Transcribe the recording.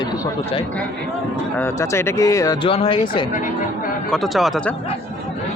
দেখি কত চাই। চাচা, এটা কি জোয়ান হয়ে গেছে? কত চাওয়া চাচা?